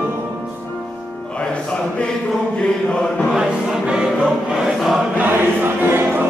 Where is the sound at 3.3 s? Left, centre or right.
Centre.